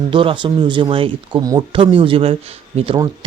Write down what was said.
सुंदर असं म्युझियम आहे, इतकं मोठं म्युझियम आहे मित्रांनो.